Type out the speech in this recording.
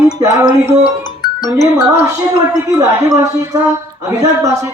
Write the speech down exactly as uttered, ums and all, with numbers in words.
त्यावेळी जो म्हणजे मला आश्चर्य वाटते की राजभाषेचा, अभिजात भाषेचा.